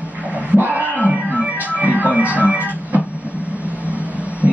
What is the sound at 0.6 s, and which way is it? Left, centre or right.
Organ, right.